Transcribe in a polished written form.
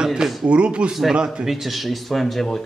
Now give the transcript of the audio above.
U rupu smo, brate. Bićeš i s tvojom djevojkom.